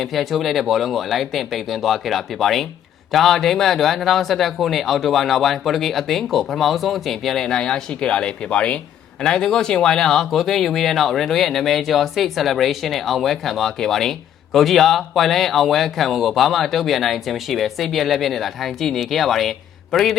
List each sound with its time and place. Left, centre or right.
0.0 s speech: centre
7.4 s speech: centre
9.2 s speech: centre